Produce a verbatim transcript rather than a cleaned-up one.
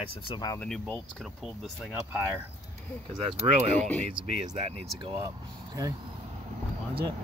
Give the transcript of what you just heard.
If somehow the new bolts could have pulled this thing up higher, because that's really all it needs to be, is that needs to go up. Okay, watch it.